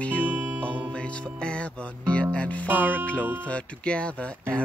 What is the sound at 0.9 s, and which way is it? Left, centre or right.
Music, left.